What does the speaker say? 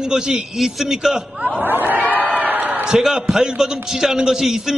것이 있습니까? 제가 발버둥 치지 않은 것이 있습니까?